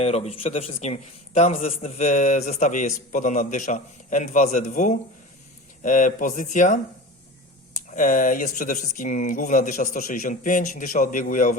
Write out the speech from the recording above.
Robić. Przede wszystkim tam w zestawie jest podana dysza N2ZW, pozycja. Jest przede wszystkim główna dysza 165, dysza od biegu.